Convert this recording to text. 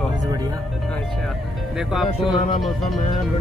बढ़िया। अच्छा देखो आपको मौसम है।